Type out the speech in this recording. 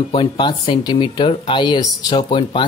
5 centimetre, IS 6.5.